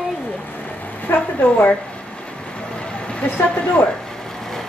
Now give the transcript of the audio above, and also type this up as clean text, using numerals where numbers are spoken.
Yeah. Shut the door. Just shut the door.